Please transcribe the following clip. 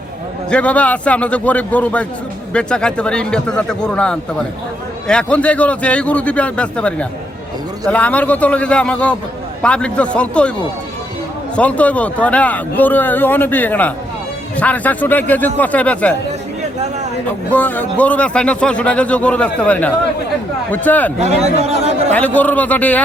যেভাবে আছে, আমরা যে গরিব গরু বেচা খাইতে পারি, ইন্ডিয়াতে যাতে গরু না আনতে পারে। এখন যে গরু আছে এই গরু দিয়ে বেচতে পারি না। তাহলে আমার কত লাগে যে আমাকে পাবলিক তো চলতে হইব, চলতে হইব তো। না গরু অনেক বিয়ে না, 750 টাকা কেজি কষায় বেচে, গরু বেচাই না, 600 টাকা কেজি গরু বেচতে পারি না, বুঝছেন? তাহলে গরুর বাজারটি।